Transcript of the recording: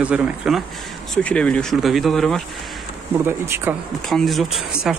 Yazarım ekrana. Sökülebiliyor. Şurada vidaları var. Burada 2K pandizot sert.